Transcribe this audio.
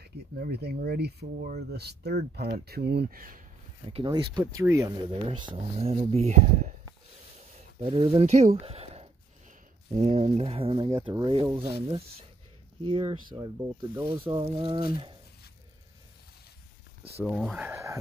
Getting everything ready for this third pontoon. I can at least put three under there, so that'll be better than two. And I got the rails on this here, so I bolted those all on. So